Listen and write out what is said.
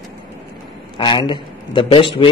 And the best way